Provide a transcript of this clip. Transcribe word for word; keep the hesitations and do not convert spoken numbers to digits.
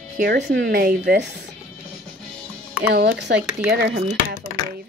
Here's Mavis. And it looks like the other half of Mavis.